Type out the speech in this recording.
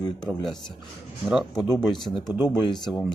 Відправлятися. Подобається, не подобається вам.